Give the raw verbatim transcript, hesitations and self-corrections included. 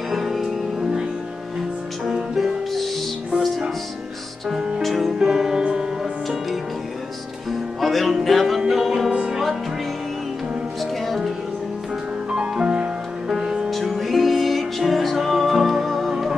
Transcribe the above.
Two lips must insist, two more to be kissed, or they'll never know what dreams can do. To each his own.